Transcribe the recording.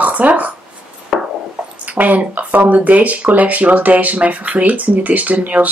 En van de Daisy collectie was deze mijn favoriet. En dit is de